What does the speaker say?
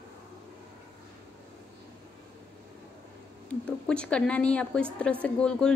तो कुछ करना नहीं आपको, इस तरह से गोल गोल।